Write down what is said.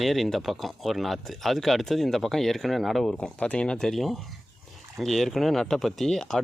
நேர் இந்த பக்கம் ஒரு நாற்று, அதுக்கு அடுத்தது இந்த பக்கம் ஏற்கனவே நடவு இருக்கும். பார்த்தீங்கன்னா தெரியும், இங்கே ஏற்கனவே நட்டை பற்றி.